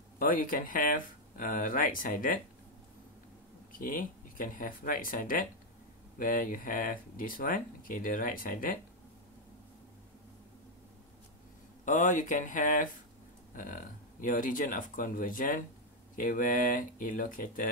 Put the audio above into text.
Or you can have right-sided. Okay, you can have right-sided where you have this one, okay, the right-sided. Or you can have your region of convergence, okay, where it located.